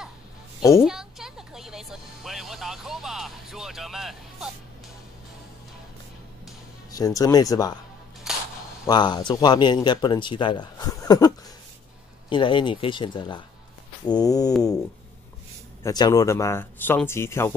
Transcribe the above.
哦，真的可以为所为我打 call 吧，弱者们。选这个妹子吧。哇，这画面应该不能期待了。一男一女可以选择啦。哦，要降落了吗？双击跳过。